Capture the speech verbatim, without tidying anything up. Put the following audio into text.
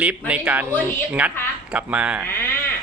Lift ในการ มันไม่มี power lift งัด นะคะ กลับมา อ่า